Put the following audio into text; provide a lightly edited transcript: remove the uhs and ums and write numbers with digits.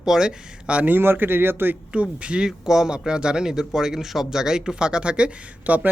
পরে। New market area তো একটু ভিড় কম, আপনারা জানেন ঈদের পরে কিন্তু সব জায়গায় একটু ফাঁকা থাকে। তো আপনারা